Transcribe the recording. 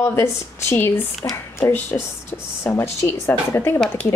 All of this cheese, there's just so much cheese. That's the good thing about the keto.